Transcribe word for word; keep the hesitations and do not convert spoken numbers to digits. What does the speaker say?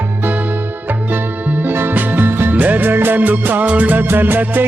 ನೆರಳನ್ನು ಕಾಣದ ಲತೆ.